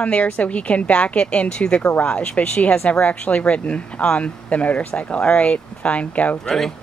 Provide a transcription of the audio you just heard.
On there so he can back it into the garage, but she has never actually ridden on the motorcycle. All right, fine, go. Ready?